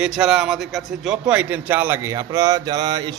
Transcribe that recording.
এছাড়া আমাদের কাছে যত আইটেম চা লাগে, আপনারা যারা এই